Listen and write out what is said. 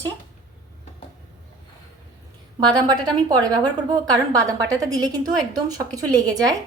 বাদাম বাটাটা আমি পরে ব্যবহার করব, কারণ বাদাম বাটাটা দিলে কিন্তু একদম সব কিছু লেগে যায়।